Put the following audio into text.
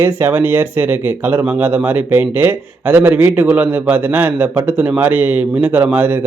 7 years இருக்குது, colour மங்காத மாதிரி பெயிண்ட்டு. அதே மாதிரி வீட்டுக்குள்ளே வந்து பார்த்தீங்கன்னா இந்த பட்டு துணி மாதிரி மினுக்கிற மாதிரி.